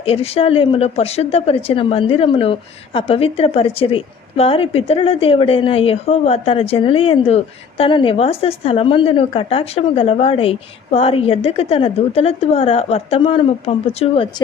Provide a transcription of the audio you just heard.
యెరూషలేములో పరిశుద్ధపరిచిన మందిరమును అపవిత్రపరిచిరి. వారి పితరుల దేవుడైన యెహోవా తన జనులయందు తన నివాస స్థలమందును కటాక్షము గలవాడై వారి యొద్దకు తన దూతల ద్వారా వర్తమానము పంపుచూ వచ్చెను.